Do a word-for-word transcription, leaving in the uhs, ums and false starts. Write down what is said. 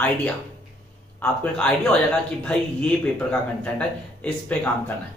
Idea. आपको एक idea हो जाएगा कि भाई ये पेपर का कंटेंट है, इस पे काम करना है।